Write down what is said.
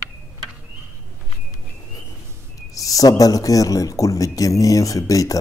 صباح الخير للكل الجميع في بيت.